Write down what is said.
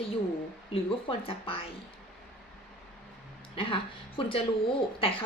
อยู่หรือว่าควรจะไป นะคะ คุณจะรู้แต่เขา